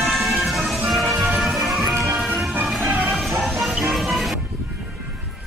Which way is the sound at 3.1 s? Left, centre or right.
Centre.